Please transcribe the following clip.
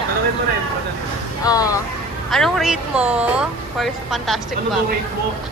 Tanungin mo rin. Oh, anong rate mo for Fantastic Box? Ano Rate mo?